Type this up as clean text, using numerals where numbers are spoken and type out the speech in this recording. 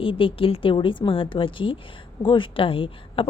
ही देखील तेवढीच महत्त्वाची गोष्ट आहे. आपण.